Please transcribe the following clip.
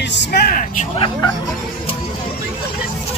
Smack!